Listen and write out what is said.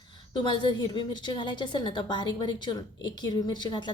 तुम्हाला जर हिरवी मिरची घालायची असेल ना तर बारीक बारीक चिरून एक हिरवी मिरची घातला.